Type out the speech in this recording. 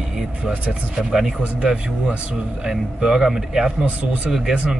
Diät. Du hast letztens beim Gannikus-Interview, hast du einen Burger mit Erdnusssoße gegessen und